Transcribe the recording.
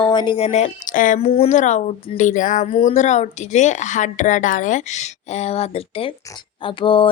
ഓനിങ്ങനെ 3 റൗണ്ടിന് 100 ആണ് വന്നിട്ട്. അപ്പോൾ.